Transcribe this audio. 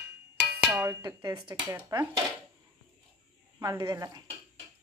Salt டேஸ்ட்டுக்கேற்ப, மல்லி இலை.